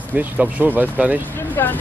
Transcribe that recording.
Nicht, ich glaube schon, weiß gar nicht.